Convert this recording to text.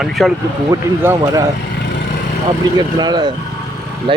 மனுஷாளுக்கு புகட்டின்னு தான் வரா அப்படிங்கிறதுனால.